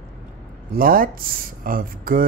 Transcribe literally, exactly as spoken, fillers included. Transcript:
Lots of good.